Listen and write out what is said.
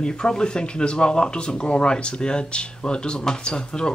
You're probably thinking as well, that doesn't go right to the edge. Well, it doesn't matter. I don't